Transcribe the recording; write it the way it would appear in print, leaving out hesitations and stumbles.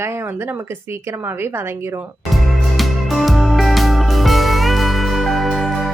வெங்காயம் வந்து நமக்கு சீக்கிரமாகவே வதங்கிரும்.